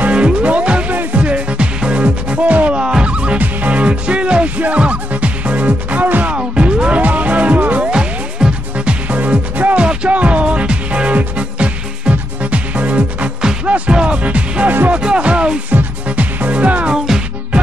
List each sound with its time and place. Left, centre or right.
0.1 s music: right
2.8 s music: centre; by 6.3 s right
6.3 s music: right
7.9 s music: centre